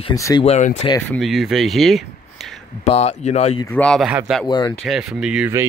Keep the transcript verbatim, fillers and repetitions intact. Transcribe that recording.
You can see wear and tear from the U V here, but you know, you'd rather have that wear and tear from the U V.